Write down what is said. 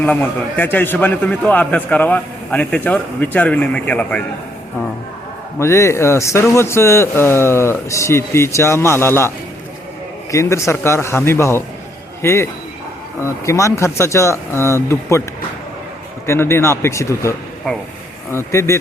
म्हणतो, त्याच्या हिशोबाने तुम्ही तो अभ्यास करावा आणि त्याच्यावर विचार विनिमय केला पाहिजे. हां. म्हणजे सर्वच शेतीच्या मालाला केंद्र सरकार हमीभाव हे किमान खर्चाच्या दुप्पट त्यांना देणं अपेक्षित होतं. हो. ते देत.